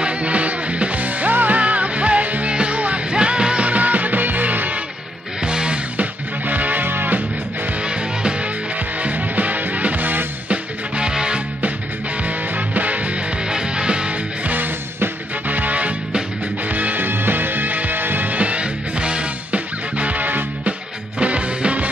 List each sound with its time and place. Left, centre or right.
0.0 s music: right
1.6 s music: right
5.4 s music: right
5.9 s music: right
7.8 s music: right
9.0 s music: right
10.5 s music: right
12.2 s music: right
13.4 s music: right
17.0 s music: right
21.2 s music: right